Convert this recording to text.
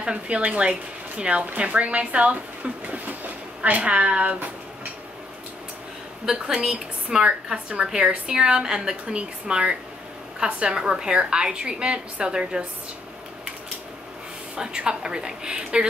If I'm feeling like, you know, pampering myself, I have the CliniqueSmart Custom Repair Serum and the CliniqueSmart Custom Repair Eye Treatment. So they're just, I drop everything. They're just